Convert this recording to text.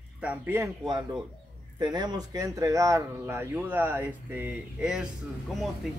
También cuando tenemos que entregar la ayuda, es, ¿cómo te